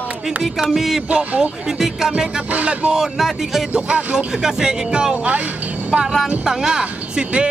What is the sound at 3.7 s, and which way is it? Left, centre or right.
Speech, right.